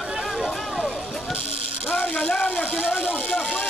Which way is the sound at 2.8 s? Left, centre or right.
Left.